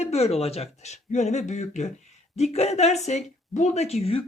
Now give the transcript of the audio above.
Böyle olacaktır. Yönü ve büyüklüğü. Dikkat edersek buradaki yük